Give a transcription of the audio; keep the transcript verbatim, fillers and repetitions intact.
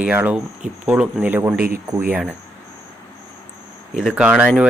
അടയാളവും ഇപ്പോഴും നിലകൊണ്ടിരിക്കുകയാണ്. ഇത് കാണാൻ.